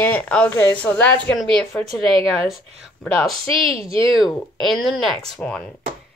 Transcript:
Okay, so that's gonna be it for today, guys. But I'll see you in the next one.